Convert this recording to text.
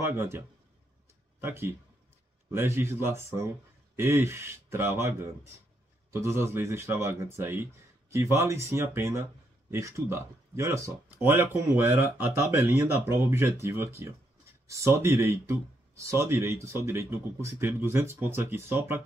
Extravagante, ó. Tá aqui. Legislação extravagante. Todas as leis extravagantes aí, que valem sim a pena estudar. E olha só, olha como era a tabelinha da prova objetiva aqui, ó. Só direito, só direito, só direito no concurso inteiro, 200 pontos aqui só para